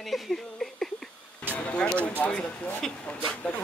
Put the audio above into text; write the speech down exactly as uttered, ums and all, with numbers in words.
तोर बर उपास रखे हो और जब तक।